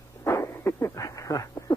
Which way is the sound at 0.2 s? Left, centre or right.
Left.